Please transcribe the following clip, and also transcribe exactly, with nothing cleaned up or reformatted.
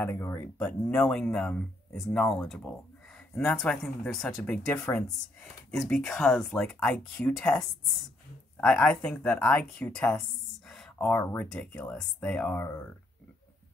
Category, but knowing them is knowledgeable. And that's why I think that there's such a big difference, is because, like, I Q tests, I, I think that I Q tests are ridiculous. They are